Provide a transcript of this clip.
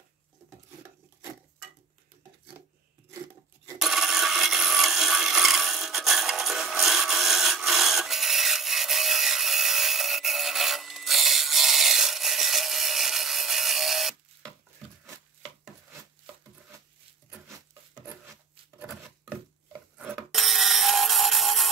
(no speech)